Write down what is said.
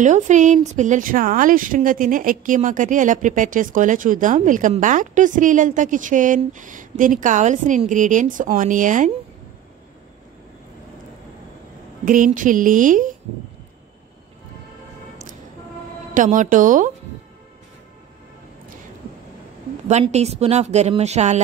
Hello friends, పిల్లలు చాలా ఇష్టంగా తినే ఎగ్ కీమా కర్రీ ఎలా ప్రిపేర్ చేసుకోవాలో చూద్దాం. Welcome back to Srilalitha kitchen. దీనికి కావాల్సిన ingredients: onion, green chilli, tomato, 1 teaspoon of garam masala.